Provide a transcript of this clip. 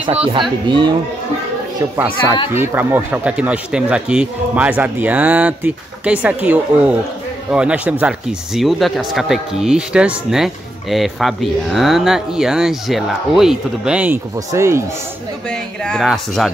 Aqui rapidinho. Deixa eu passar aqui para mostrar o que é que nós temos aqui mais adiante. O que é isso aqui? Nós temos a Arquizilda, as catequistas, né? Fabiana e Ângela. Oi, tudo bem com vocês? Tudo bem, graças a